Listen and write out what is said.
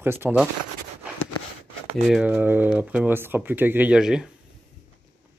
Près standard. Et après, il me restera plus qu'à grillager.